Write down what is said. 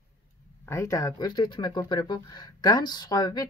აი დააკვირდით მეგობრებო, განსხვავებით.